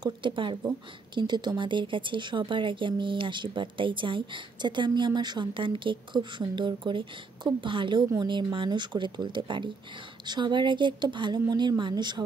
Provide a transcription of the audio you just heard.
করতে পারবো, কিন্তু তোমাদের কাছে সবার আগে আমি এই আশীর্বাদটাই চাই, যাতে আমি আমার সন্তানকে খুব সুন্দর করে খুব ভালো মনের মানুষ করে তুলতে পারি। সবার আগে একটা ভালো মনের মানুষ হওয়া।